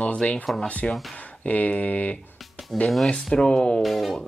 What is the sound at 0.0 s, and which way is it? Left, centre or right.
Speech, left.